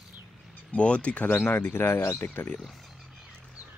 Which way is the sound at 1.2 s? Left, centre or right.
Left.